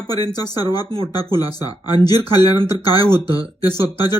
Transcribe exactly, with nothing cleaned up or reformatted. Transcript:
आतापर्यंतचा सर्वात मोठा खुलासा. अंजीर खाल्ल्यानंतर काय होतं ते स्वतःच्या.